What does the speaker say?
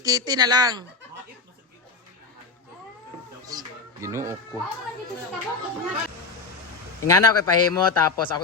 Kitty na lang. Ginoo ko. Ingana ko pahimo tapos ako.